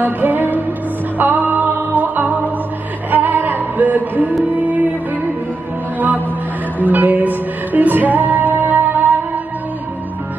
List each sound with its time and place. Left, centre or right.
0.0 s music: right
5.9 s music: right